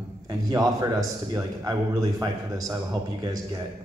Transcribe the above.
And he offered us to be like, I will really fight for this. I will help you guys get